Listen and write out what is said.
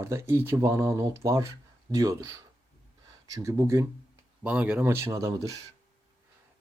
İyi ki Van Aanholt var diyordur. Çünkü bugün bana göre maçın adamıdır.